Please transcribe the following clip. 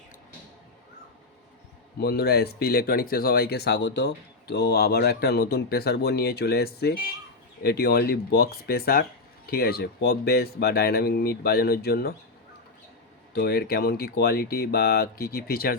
বন্ধুরা, এসপি ইলেকট্রনিক্সে সবাইকে স্বাগত। তো আবারও একটা নতুন প্রেসার বোর্ড নিয়ে চলে এসেছি। এটি only box pressure, ঠিক আছে, পপ বেস বা ডাইনামিক মিড বাজানোর জন্য। তো এর কেমন কি কোয়ালিটি বা কী কী ফিচার্স।